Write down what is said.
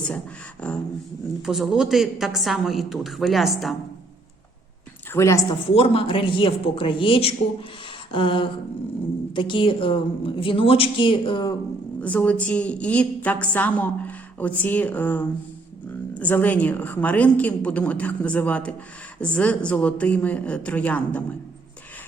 Позолоти, так само і тут хвиляста форма, рельєф по краєчку, такі віночки золоті, і так само оці зелені хмаринки, будемо так називати, з золотими трояндами.